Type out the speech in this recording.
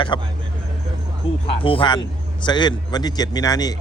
ครับ ภูพาน ภูพานสะอื้นวันที่ 7 มีนานี่